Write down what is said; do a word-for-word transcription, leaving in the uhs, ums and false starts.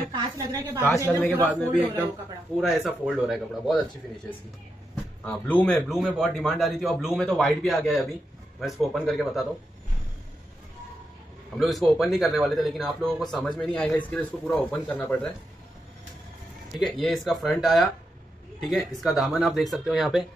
कांच लगने के बाद कांच लगने के बाद में भी एकदम पूरा ऐसा फोल्ड हो रहा है कपड़ा, बहुत अच्छी फिनिश है इसकी। हाँ, ब्लू में ब्लू में बहुत डिमांड आ रही थी और ब्लू में तो व्हाइट भी आ गया है अभी। मैं इसको ओपन करके बताता हूँ। हम लोग इसको ओपन नहीं करने वाले थे, लेकिन आप लोगों को समझ में नहीं आएगा, इसके लिए इसको पूरा ओपन करना पड़ रहा है। ठीक है, ये इसका फ्रंट आया। ठीक है, इसका दामन आप देख सकते हो यहाँ पे।